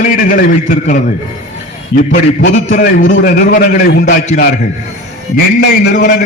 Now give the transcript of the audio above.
முதலீடுகளை வைத்திருக்கிறது. இப்படி பொதுத்துறை நிறுவனங்களை உண்டாக்கினார்கள். எண்ணெய் நிறுவனங்கள்.